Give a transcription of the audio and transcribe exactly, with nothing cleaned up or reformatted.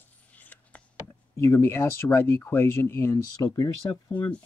You're gonna be asked to write the equation in slope-intercept form.